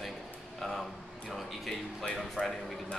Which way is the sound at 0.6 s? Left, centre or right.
Centre.